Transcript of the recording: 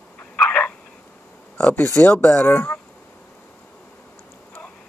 Hope you feel better.